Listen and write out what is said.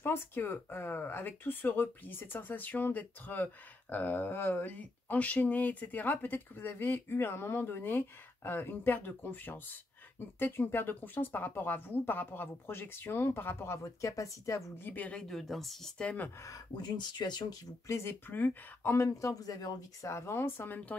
Je pense que avec tout ce repli, cette sensation d'être enchaîné, etc., peut-être que vous avez eu à un moment donné une perte de confiance. Peut-être une perte de confiance par rapport à vous, par rapport à vos projections, par rapport à votre capacité à vous libérer d'un système ou d'une situation qui vous plaisait plus. En même temps, vous avez envie que ça avance. En même temps,